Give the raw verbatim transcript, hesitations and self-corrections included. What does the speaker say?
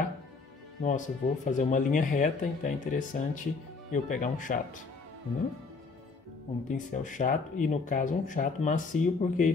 Nossa, eu vou fazer uma linha reta, então é interessante eu pegar um chato, entendeu? Um pincel chato e, no caso, um chato macio, porque